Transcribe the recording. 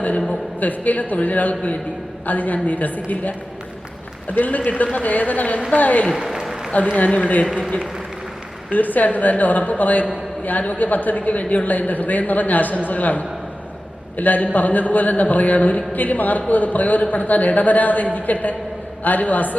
വരുമ്പോൾ ഫെഫ്കയിലെ തൊഴിലാളികൾക്ക് വേണ്ടി അത് ഞാൻ നിരസിക്കില്ല. അതിൽ നിന്ന് കിട്ടുന്ന വേതനം എന്തായാലും അത് ഞാനിവിടെ എത്തിക്കും. തീർച്ചയായിട്ടും എന്റെ ഉറപ്പ് പറയുന്നു. ഈ ആരോഗ്യ പദ്ധതിക്ക് വേണ്ടിയുള്ള എന്റെ ഹൃദയം നിറഞ്ഞ ആശംസകളാണ്. എല്ലാവരും പറഞ്ഞതുപോലെ തന്നെ പറയുകയാണ്, ഒരിക്കലും ആർക്കും അത് പ്രയോജനപ്പെടുത്താൻ ഇടവരാതെ ഇരിക്കട്ടെ. ആരും.